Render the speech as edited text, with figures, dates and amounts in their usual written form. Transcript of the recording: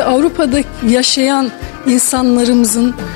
Avrupa'da yaşayan insanlarımızın